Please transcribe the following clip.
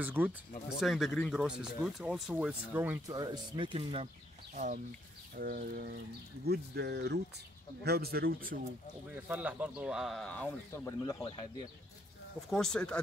Is good. He's saying the green growth is good. Also, it's making good root, helps the root to. وبيصلح برضو عوامل التربة، الملوحه والحاجات ديت. Of course, it.